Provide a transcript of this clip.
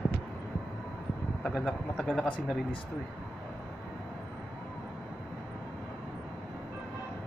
Matagal na kasi na-release to eh.